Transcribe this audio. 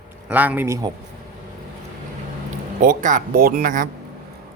ล่างไม่มี 6 โอกาสบนนะครับ